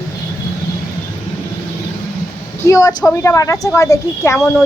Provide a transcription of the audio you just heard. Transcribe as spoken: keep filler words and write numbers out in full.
কি ও ছবিটা পাঠাচ্ছে, কয় দেখি কেমন।